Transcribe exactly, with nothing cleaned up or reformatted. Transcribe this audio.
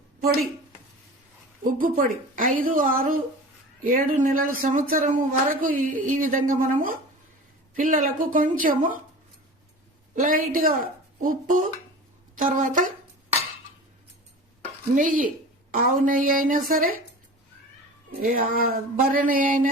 పొడి, ఉగ్గు పొడి ఐదు ఆరు ఏడు నెలల సంవత్సరము వరకు ఈ- ఈ విధంగా మనము పిల్లలకు కొంచెము లైట్గా ఉప్పు, తర్వాత నెయ్యి, ఆవు నెయ్యి అయినా సరే, ఏ, ఆ, బర్రె నెయ్యి అయినా.